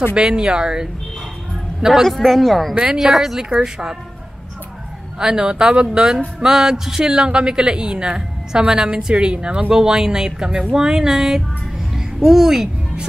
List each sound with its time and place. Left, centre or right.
0.1 s a woman's voice: centre
1.8 s a man's voice: centre
2.0 s speech: centre
5.2 s a woman's voice: centre
11.9 s babbling: centre